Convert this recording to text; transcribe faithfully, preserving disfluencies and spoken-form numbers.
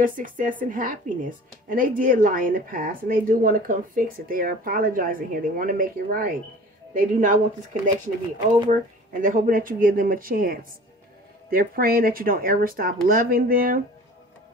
Success and happiness. And they did lie in the past, and they do want to come fix it. They are apologizing here. They want to make it right. They do not want this connection to be over, and they're hoping that you give them a chance. They're praying that you don't ever stop loving them.